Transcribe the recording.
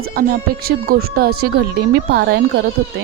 अनपेक्षित गोष्ट अशी घडली, मी पारायण करत होते.